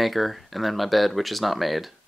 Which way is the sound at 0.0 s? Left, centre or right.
Centre.